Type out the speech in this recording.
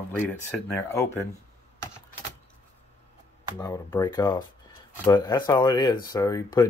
Leave it sitting there open. Allow it to break off. But that's all it is. So you put